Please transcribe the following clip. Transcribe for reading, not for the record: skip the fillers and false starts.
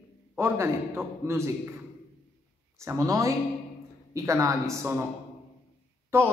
Organetto Music. Siamo noi, i canali sono.